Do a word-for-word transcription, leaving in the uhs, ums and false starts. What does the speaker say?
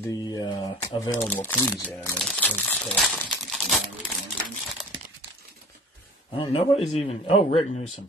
The uh, available teams yet. I don't, nobody's even... Oh, Rick Newsom.